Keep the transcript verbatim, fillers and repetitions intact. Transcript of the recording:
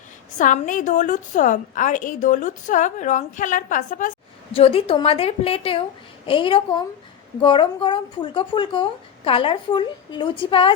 সামনেই দোল উৎসব, আর এই দোল উৎসব রং খেলার পাশাপাশি যদি তোমাদের প্লেটেও এই রকম গরম গরম ফুলকো ফুলকো কালারফুল লুচি পাওয়া।